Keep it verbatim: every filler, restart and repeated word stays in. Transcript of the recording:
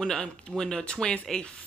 When the, um, when the twins ate.